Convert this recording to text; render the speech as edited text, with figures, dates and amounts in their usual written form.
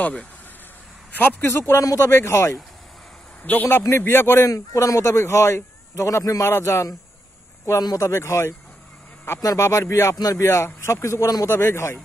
হবে। সব কিছু কোরআন মোতাবেক হয়। যখন আপনি বিয়ে করেন কোরআন মোতাবেক হয়, যখন আপনি মারা যান কোরআন মোতাবেক হয়, আপনার বাবার বিয়া, আপনার বিয়া, সব কিছু কোরআন মোতাবেক হয়।